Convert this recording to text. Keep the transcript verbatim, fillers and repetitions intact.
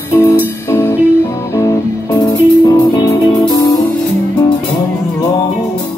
Come along.